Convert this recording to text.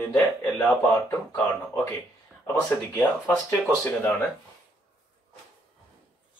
ഇതിന്റെ എല്ലാ പാർട്ടും കാണണം. ഓക്കെ, അപ്പൊ ശ്രദ്ധിക്കുക. ഫസ്റ്റ് ക്വസ്റ്റ്യൻ ഇതാണ്.